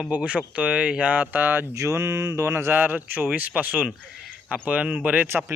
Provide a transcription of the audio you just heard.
बघू शकतोय, ह्या आता जून 2024पासून आपण बरेच आपले.